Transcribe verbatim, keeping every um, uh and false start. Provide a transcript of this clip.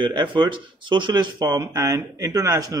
Their efforts, Socialist Forum and International.